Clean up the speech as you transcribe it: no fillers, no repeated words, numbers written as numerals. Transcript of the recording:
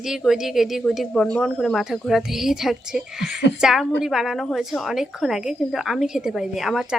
এদিক ওইদিক এদিক ওইদিক বনবন করে মাথা ঘোরাতেই থাকছে। চা মুড়ি বানানো হয়েছে অনেকক্ষণ আগে, কিন্তু আমি খেতে পারিনি। আমার চা।